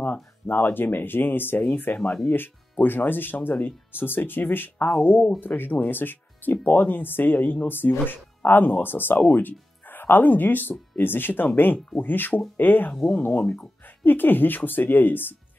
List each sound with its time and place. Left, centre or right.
0.0 s speech: left